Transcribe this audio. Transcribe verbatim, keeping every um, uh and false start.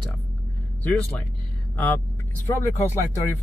Stuff. Seriously, uh, it's probably cost like thirty.